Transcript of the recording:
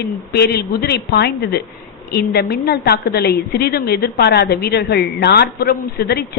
பேரில் குதிரை பாய்ந்தது. இந்த மின்னல் தாக்குதலை சிறிதும் எதிர்பாராத வீரர்கள் நாற்புறமும் சிதறிச்.